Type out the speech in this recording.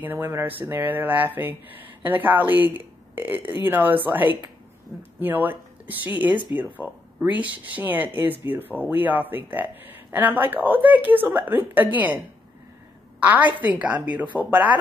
And the women are sitting there and they're laughing. And the colleague, you know, is like, you know what? She is beautiful. Reesh Sheehan is beautiful. We all think that. And I'm like, oh, thank you so much. Again, I think I'm beautiful, but I